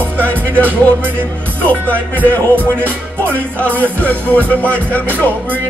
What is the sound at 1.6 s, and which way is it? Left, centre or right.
Music, left.